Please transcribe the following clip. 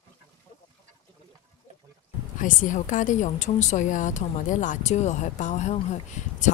係時候加啲洋蔥碎啊，同埋啲辣椒落去爆香佢。炒。